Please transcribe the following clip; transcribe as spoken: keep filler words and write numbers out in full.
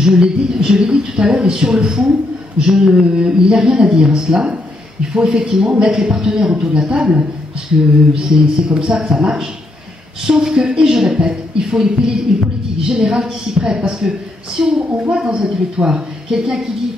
Je l'ai dit, je l'ai dit tout à l'heure, et sur le fond, je ne, il n'y a rien à dire à cela. Il faut effectivement mettre les partenaires autour de la table, parce que c'est comme ça que ça marche. Sauf que, et je répète, il faut une, une politique générale qui s'y prête, parce que si on, on voit dans un territoire quelqu'un qui dit